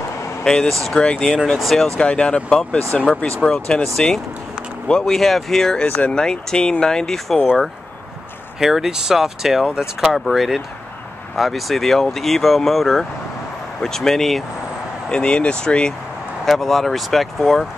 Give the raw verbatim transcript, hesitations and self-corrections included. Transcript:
Hey, this is Greg, the internet sales guy down at Bumpus in Murfreesboro, Tennessee. What we have here is a nineteen ninety-four Heritage Softail that's carbureted. Obviously the old Evo motor, which many in the industry have a lot of respect for.